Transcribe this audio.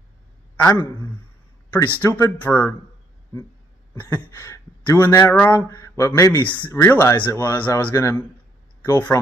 I'm pretty stupid for doing that wrong. What made me realize it was I was going to go from